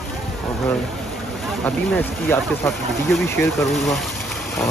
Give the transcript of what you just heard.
और अभी मैं इसकी आपके साथ वीडियो भी शेयर करूँगा।